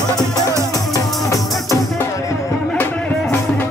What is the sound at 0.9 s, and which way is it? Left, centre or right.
Music, left.